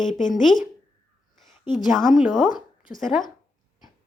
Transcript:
అయిపోయింది. ఈ జామ్లో చూసారా?